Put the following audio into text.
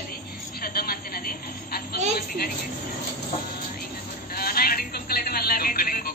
శ్రద్ధ మంచినది. అందుకోసం ఇంకొకరైతే మళ్ళీ.